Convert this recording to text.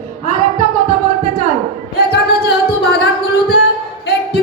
আর একটা কথা বলতে চাই, এখানে যেহেতু বাগানগুলোতে একটি।